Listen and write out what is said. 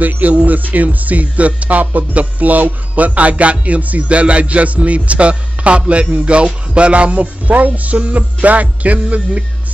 The illest MC, the top of the flow. But I got MCs that I just need to pop, letting go. But I'm a froze in the back and the.